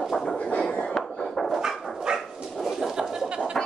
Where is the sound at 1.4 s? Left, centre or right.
Centre.